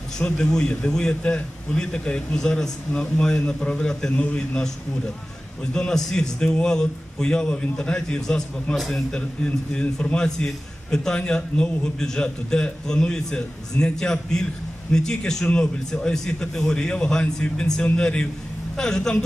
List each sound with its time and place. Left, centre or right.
0.2 s a man's voice: centre
8.7 s a man's voice: centre
9.1 s a man's voice: centre